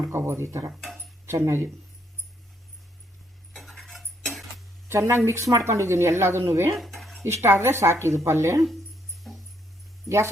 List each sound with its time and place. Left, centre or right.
0.1 s speech: right
0.7 s speech: centre
1.3 s speech: right
3.5 s tick-tock: centre
4.9 s speech: right
6.7 s dishes: centre
7.4 s speech: right
9.3 s dog: centre
10.1 s speech: centre